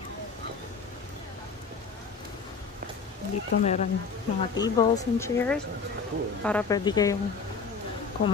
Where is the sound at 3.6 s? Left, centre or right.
Left.